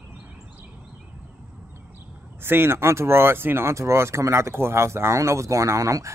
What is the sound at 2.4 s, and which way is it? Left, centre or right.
Speech, right.